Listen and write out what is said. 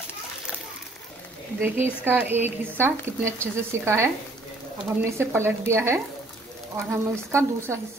देखिए इसका एक हिस्सा कितने अच्छे से सिका है। अब हमने इसे पलट दिया है और हम इसका दूसरा हिस्सा।